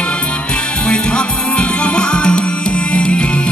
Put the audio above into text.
ไม่ทันสมัย